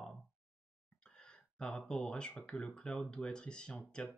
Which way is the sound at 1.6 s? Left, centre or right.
Centre.